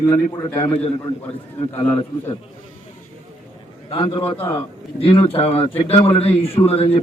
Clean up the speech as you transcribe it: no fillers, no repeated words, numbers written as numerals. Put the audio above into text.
ఇళ్ళన్నీ కూడా డ్యామేజ్ అయినటువంటి పరిస్థితిని కళ్ళారా చూశారు. దాని తర్వాత దీని చెక్ డ్యామ్ వల్లనే ఇష్యూ ఉన్నదని చెప్పి.